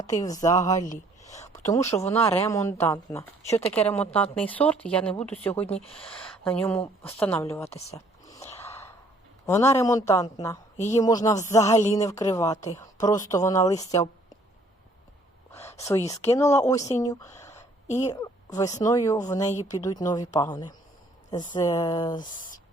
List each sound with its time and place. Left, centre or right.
0.2 s speech: centre
5.6 s speech: left
6.1 s speech: centre
7.9 s a sound: centre
9.5 s speech: centre
15.8 s speech: centre